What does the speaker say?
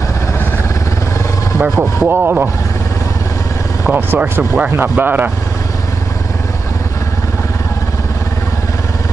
Marco Polo, Consórcio Guanabara.